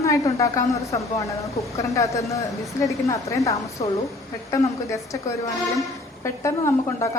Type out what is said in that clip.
നന്നായിട്ട് ഉണ്ടാക്കാവുന്ന ഒരു സംഭവമാണ്. കുക്കറിന്റെ അകത്തുനിന്ന് വിസിലടിക്കുന്ന അത്രയും താമസമുള്ളൂ. പെട്ടെന്ന് നമുക്ക് ഗസ്റ്റൊക്കെ വരുവാണെങ്കിലും പെട്ടെന്ന് നമുക്ക് ഉണ്ടാക്കാൻ.